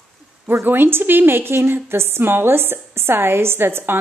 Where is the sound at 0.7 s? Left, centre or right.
Right.